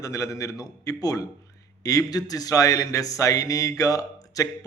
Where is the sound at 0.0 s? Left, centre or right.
Left.